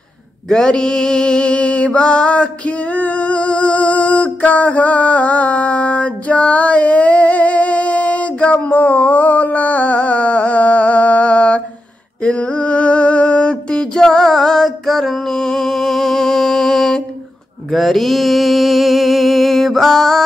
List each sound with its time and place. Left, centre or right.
0.5 s mantra: centre
12.2 s a sound: left
17.6 s mantra: centre